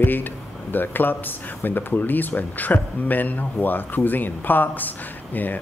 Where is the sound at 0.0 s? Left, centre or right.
Left.